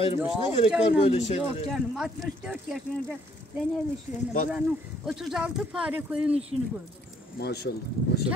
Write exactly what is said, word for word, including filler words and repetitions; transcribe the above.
Ayırmış. Ne gerek var böyle şeylere? Yok canım, altmış dört yaşında ben ev işlerini, Bak. Buranın otuz altı pare koyun işini gördüm. Maşallah. Maşallah.